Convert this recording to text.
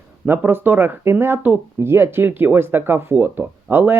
На просторах інету є тільки ось така фото. Але